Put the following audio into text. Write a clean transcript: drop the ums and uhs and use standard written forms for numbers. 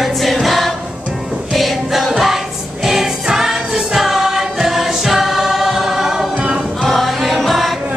Curtain up, hit the lights. It's time to start the show. On your mark.